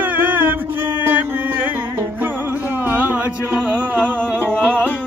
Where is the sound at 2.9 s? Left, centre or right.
Right.